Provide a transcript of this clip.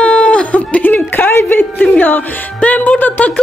Benim kaybettim ya. Ben burada takıl.